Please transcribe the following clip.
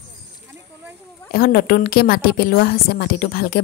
এখন নতুনকৈ মাটি পেলোৱা হৈছে, মাটিটো ভালকৈ।